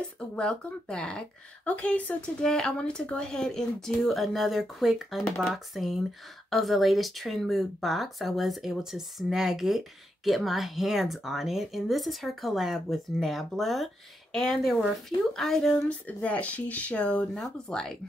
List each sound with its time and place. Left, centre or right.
0.4 s speech: centre
15.9 s speech: left
17.3 s speech: centre